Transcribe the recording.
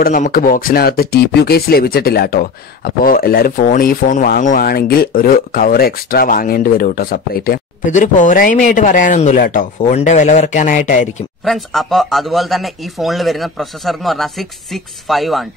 ഇവിടെ നമുക്ക് ബോക്സിനകത്ത് TPU case ലഭിച്ചിട്ടില്ല കേട്ടോ. അപ്പോൾ എല്ലാവരും ഈ ഫോൺ വാങ്ങുവാണെങ്കിൽ ഒരു കവർ എക്സ്ട്രാ വാങ്ങേണ്ടി വരും കേട്ടോ, സെപ്പറേറ്റ്. അപ്പൊ ഇതൊരു പോരായ്മയായിട്ട് പറയാനൊന്നുമില്ല കേട്ടോ, ഫോണിന്റെ വില കുറയ്ക്കാനായിട്ടായിരിക്കും ഫ്രണ്ട്സ്. അപ്പോൾ അതുപോലെ തന്നെ ഈ ഫോണിൽ വരുന്ന പ്രൊസസർ എന്ന് പറഞ്ഞാൽ 665 ആണ്.